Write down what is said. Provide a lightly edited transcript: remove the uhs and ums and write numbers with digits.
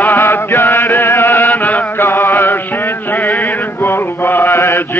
گەرێنە قاشی چین گوڵ.